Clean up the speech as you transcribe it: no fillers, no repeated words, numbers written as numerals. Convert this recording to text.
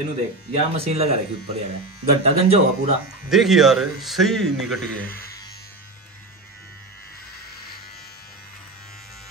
देख, या मशीन लगा रखी ऊपर यार, घंटा गंजा हुआ पूरा। देख यार, सही निकट गए।